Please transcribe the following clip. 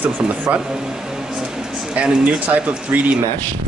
From the front, and a new type of 3D mesh.